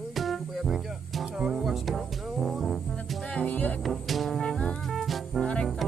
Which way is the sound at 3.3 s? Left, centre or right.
Left.